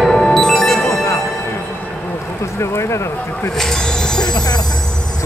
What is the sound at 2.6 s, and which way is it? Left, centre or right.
Speech, left.